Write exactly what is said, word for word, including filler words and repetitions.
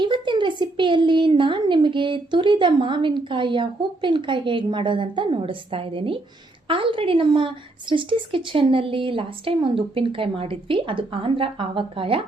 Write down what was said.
ಇವತ್ತಿನ ರೆಸಿಪಿಯಲ್ಲಿ ನಾನು ನಿಮಗೆ ತುರಿದ ಮಾವಿನಕಾಯಿಯ ಉಪ್ಪಿನಕಾಯಿ ಹೇಗೆ ಮಾಡೋದಂತ ನೋಡಿಸ್ತಾ ಇದ್ದೀನಿ. ಆಲ್ರೆಡಿ ನಮ್ಮ ಸೃಷ್ಟಿಸ್ ಕಿಚನ್ನಲ್ಲಿ ಲಾಸ್ಟ್ ಟೈಮ್ ಒಂದು ಉಪ್ಪಿನಕಾಯಿ ಮಾಡಿದ್ವಿ, ಅದು ಆಂಧ್ರ ಆವಕಾಯ.